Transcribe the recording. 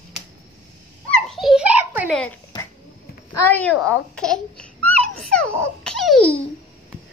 What happened? Are you okay? I'm so okay.